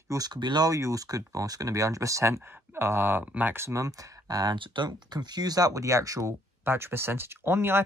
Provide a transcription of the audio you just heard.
Yours could be low, yours could, well, it's going to be 100% maximum. And don't confuse that with the actual battery percentage on the